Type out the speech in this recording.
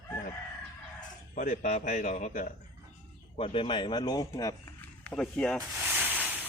นะครับ พอได้ปลาไผ่เราเขาก็ กวาดใบใหม่มาลงนะครับเขาก็เคลียร์